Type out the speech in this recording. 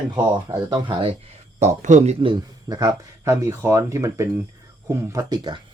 พออาจจะต้องหาอะไรตอกเพิ่มนิดนึงนะครับ ถ้ามีค้อนที่มันเป็นหุ้มพลาสติกอ่ะ